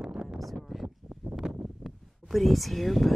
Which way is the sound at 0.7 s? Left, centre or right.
Centre.